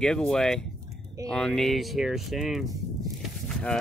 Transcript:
Giveaway on these here soon.